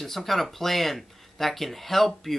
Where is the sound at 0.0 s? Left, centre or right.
Centre.